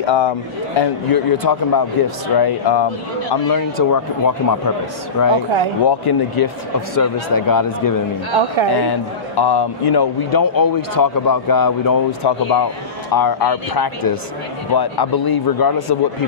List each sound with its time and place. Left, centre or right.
0.0 s a man's voice: left
0.7 s a man's voice: left